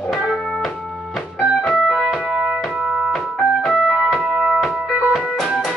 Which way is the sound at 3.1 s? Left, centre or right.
Centre.